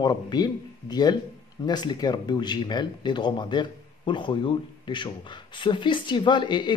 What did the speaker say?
المربين ديال الناس اللي كيربيو الجمال، les dromadaires، والخيول، les chevaux. Ce festival est.